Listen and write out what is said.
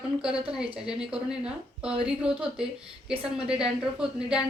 आपण करत राहायच्या, जेणेकरून आहे ना रिग्रोथ होते, केसांमध्ये डॅन्ड्रफ होत नाही.